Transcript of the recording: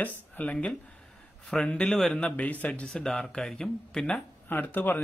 അല്ലെങ്കിൽ ഫ്രണ്ടിൽ വരുന്ന base edges dark ആയിരിക്കും. പിന്നെ അടുത്ത് പറഞ്ഞ.